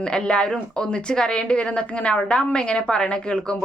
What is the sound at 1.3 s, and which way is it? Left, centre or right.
A woman's voice, left.